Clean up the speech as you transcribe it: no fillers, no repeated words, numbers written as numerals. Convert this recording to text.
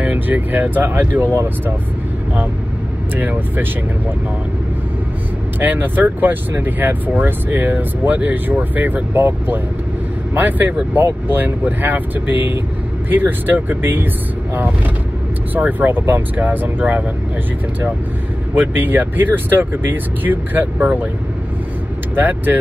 Own jig heads. I do a lot of stuff, you know, with fishing and whatnot. And the third question that he had for us is, what is your favorite bulk blend? My favorite bulk blend would have to be Peter Stokkebye's, sorry for all the bumps, guys, I'm driving, as you can tell, would be Peter Stokkebye's Cube Cut Burley. That